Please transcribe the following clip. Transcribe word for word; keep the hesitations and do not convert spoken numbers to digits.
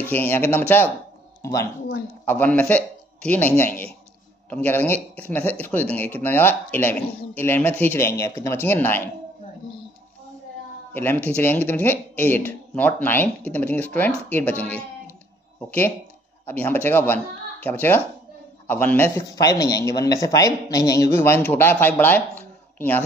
देखिए यहाँ कितना बचा? वन। अब वन में से थ्री नहीं जाएंगे तो हम क्या करेंगे, इसमें से इसको दे देंगे, कितना जाएगा? इलेवन। इलेवन में थ्री चले जाएंगे, अब कितने बचेंगे? नाइन। इलेवन में थ्री चले जाएंगे, कितने बचेंगे? Eight, not nine. कितने बचेंगे स्टूडेंट्स? एट बचेंगे। ओके, अब यहाँ बचेगा वन, क्या बचेगा? अब वन में सिक्स फाइव नहीं आएंगे, वन में से फाइव नहीं आएंगे क्योंकि वन छोटा है फाइव बड़ा है, तो यहाँ से।